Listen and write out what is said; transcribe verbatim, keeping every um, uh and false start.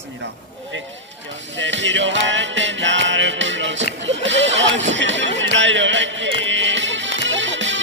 네, 연대 필요할 때 나를 불러줘. 언제든지 달려갈게.